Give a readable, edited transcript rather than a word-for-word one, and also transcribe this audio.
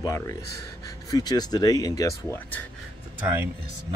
Batteries. Future is today, and guess what? The time is now.